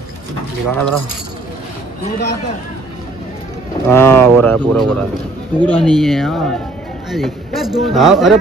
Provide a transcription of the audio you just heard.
दिखाना जरा। हाँ हो रहा है, पूरा हो रहा है। पूरा नहीं है यार। अरे। हाँ अरे।